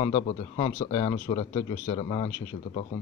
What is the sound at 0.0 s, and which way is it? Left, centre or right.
Speech, left.